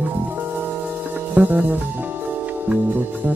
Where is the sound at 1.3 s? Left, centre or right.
Right.